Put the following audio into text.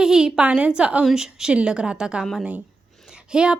ही पाण्याचा अंश शिल्लक राहता कामा नये. हे.